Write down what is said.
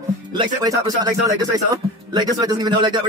Like that way, top of shot, like so, like this way, so. Like this way, doesn't even know like that.